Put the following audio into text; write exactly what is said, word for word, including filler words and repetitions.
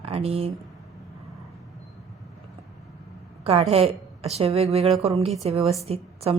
आणि काढ्या असे वेगवेगळं करून घ्यायचे व्यवस्थित. चम.